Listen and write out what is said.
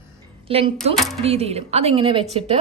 ലെങ്ത്തും വീതിയിലും അതിങ്ങനെ വെച്ചിട്ട്.